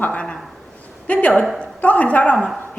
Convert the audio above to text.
화가 나. 근데 또 한 사람은.